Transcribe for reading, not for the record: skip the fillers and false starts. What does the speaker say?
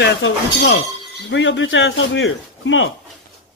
Ass over. Come on. Bring your bitch ass over here. Come on.